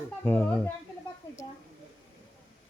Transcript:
হুম হুম।